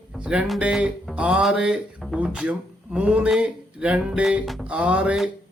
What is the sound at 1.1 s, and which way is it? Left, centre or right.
Music, right.